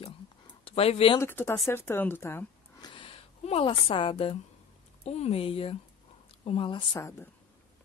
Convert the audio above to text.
Ó. Tu vai vendo que tu tá acertando, tá? Uma laçada, um meia, uma laçada.